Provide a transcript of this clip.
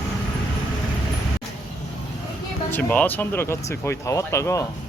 지금 마하찬드라 가트 거의 다 왔다가.